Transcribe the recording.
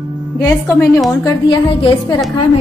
Gas को मैंने on कर दिया है, गैस पे रखा है।